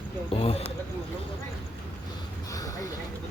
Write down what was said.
Oh.